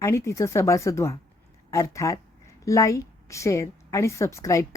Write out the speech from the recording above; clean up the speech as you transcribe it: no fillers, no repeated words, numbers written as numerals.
आणि तिचं सभासद व्हा. अर्थात लाईक, शेअर आणि सबस्क्राईब.